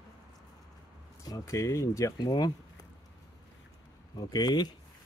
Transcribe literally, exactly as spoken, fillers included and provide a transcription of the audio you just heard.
Okay, inject mo. Okay.